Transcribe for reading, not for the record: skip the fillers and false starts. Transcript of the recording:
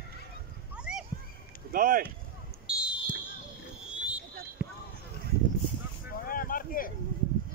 Давай! Марти!